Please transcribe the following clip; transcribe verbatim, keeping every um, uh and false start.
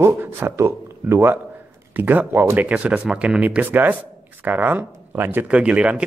Satu, dua, tiga. Wow, decknya sudah semakin menipis, guys. Sekarang lanjut ke giliran kita.